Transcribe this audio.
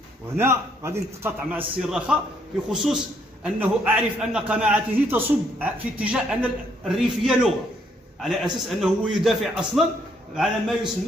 وهنا غادي نتقاطع مع السي الرخاء بخصوص أنه أعرف أن قناعته تصب في اتجاه أن الريفية لغة، على أساس أنه هو يدافع أصلا على ما يسمى.